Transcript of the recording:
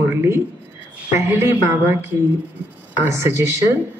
मुरली, पहली बाबा की सजेशन।